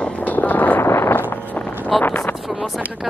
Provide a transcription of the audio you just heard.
Opposite from Osaka.